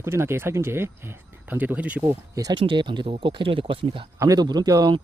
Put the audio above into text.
꾸준하게 살균제 방제도 해주시고 살충제 방제도 꼭 해줘야 될 것 같습니다. 아무래도 무름병